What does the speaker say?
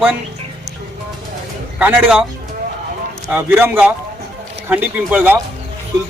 आपण कानडगाव, विरमगाव, खांडी पिंपळगाव,